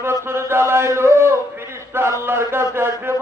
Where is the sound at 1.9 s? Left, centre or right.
Right.